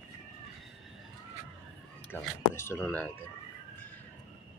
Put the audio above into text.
Wait lang, pwesto lang natin.